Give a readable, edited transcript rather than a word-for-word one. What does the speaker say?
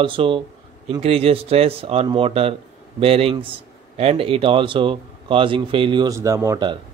Also increases stress on motor bearings and it also causing failures the motor.